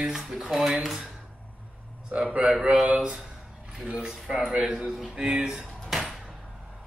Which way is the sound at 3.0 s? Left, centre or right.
Centre.